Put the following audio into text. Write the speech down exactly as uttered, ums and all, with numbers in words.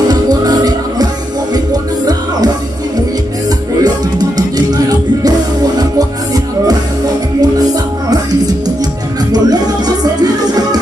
คนนี้